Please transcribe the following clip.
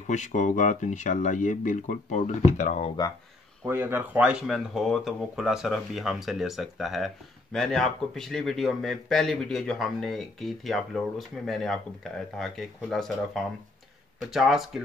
खुश्क होगा तो इंशाल्लाह ये बिल्कुल पाउडर की तरह होगा। कोई अगर ख्वाहिशमंद हो तो वो खुला सरफ भी हमसे ले सकता है। मैंने आपको पिछली वीडियो में, पहली वीडियो जो हमने की थी अपलोड, उसमें मैंने आपको बताया था कि खुला सरफ हम 50 किलो।